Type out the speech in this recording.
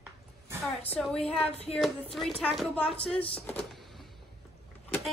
Alright, so we have here the three tackle boxes.